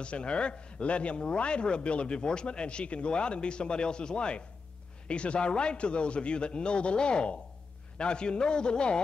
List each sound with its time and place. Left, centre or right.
0.0 s speech: left